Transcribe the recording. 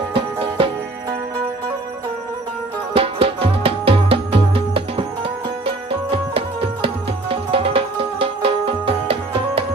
(no speech)